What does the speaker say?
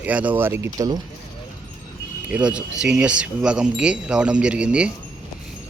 యాదవ్ గారి గిత్తలు ఈరోజు సీనియర్స్ విభాగంకి రావడం జరిగింది.